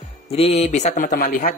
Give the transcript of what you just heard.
Jadi bisa teman-teman lihat.